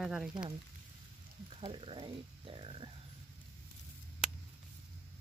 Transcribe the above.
Try that again. Cut it right there.